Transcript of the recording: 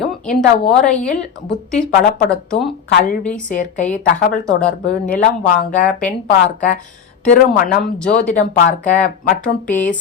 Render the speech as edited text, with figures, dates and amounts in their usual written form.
இந்த ஓரையில் புத்தி பலப்படுத்தும் கல்வி சேர்க்கை, தகவல் தொடர்பு, நிலம் வாங்க, பெண் பார்க்க, திருமணம், ஜோதிடம் பார்க்க மற்றும் பேச.